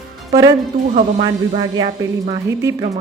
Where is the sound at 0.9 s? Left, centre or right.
Right.